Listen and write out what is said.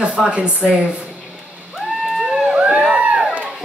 A fucking slave.